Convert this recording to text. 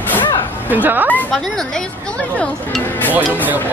괜찮아? 맛있는데? It's delicious. 너가 이러면 내가.